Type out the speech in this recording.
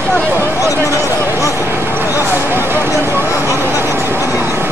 Hozir mana qarang, hozir.